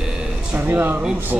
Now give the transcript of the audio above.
Si Arrivano russi.